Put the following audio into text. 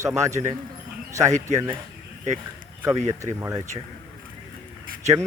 સમાજને, સાહિત્યને એક કવિયત્રી મળે છે, જેમનું.